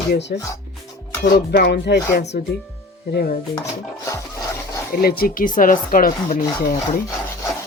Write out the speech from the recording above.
ગયો છે. થોડોક બ્રાઉન થાય ત્યાં સુધી રહેવા દઈશું, એટલે ચીક્કી સરસ કડક બની જાય આપણી.